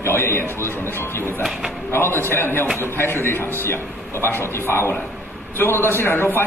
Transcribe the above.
表演演出的时候，那手替会在。然后呢，前两天我们就拍摄这场戏啊，我把手替发过来，最后呢到现场之后发。